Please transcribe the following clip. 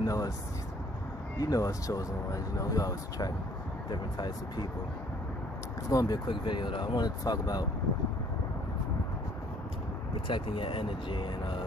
You know us chosen ones, you know, we always attract different types of people. It's gonna be a quick video though. I wanted to talk about protecting your energy and